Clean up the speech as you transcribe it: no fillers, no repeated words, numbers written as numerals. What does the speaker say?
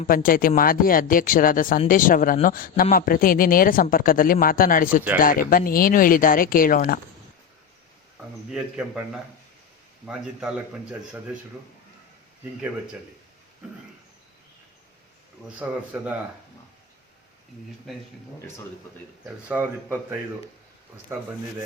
ಪಂಚಾಯಿತಿ ಮಾಜಿ ಅಧ್ಯಕ್ಷರಾದ ಸಂದೇಶ್ ಅವರನ್ನು ನಮ್ಮ ಪ್ರತಿನಿಧಿ ನೇರ ಸಂಪರ್ಕದಲ್ಲಿ ಮಾತನಾಡಿಸುತ್ತಿದ್ದಾರೆ. ಬನ್ನಿ, ಏನು ಹೇಳಿದ್ದಾರೆ ಕೇಳೋಣ. ನಾನು BH Kempanna, ಮಾಜಿ ತಾಲೂಕ್ ಪಂಚಾಯತ್ ಸದಸ್ಯರು, ಜಿಂಕೆ ಬಚ್ಚಲ್ಲಿ. ಹೊಸ ವರ್ಷದ ಎಷ್ಟನೇ ಇಸ್ವಿದು? 2025. 2025 ಹೊಸ್ದಾಗಿ ಬಂದಿದೆ.